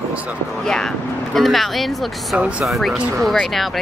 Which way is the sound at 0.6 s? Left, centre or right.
Centre.